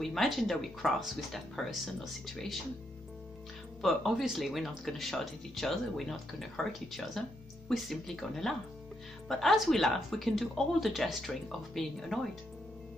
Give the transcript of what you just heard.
We imagine that we cross with that person or situation, but obviously we're not going to shout at each other, we're not going to hurt each other, we're simply going to laugh. But as we laugh, we can do all the gesturing of being annoyed.